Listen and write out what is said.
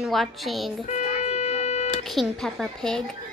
Watching King Peppa Pig.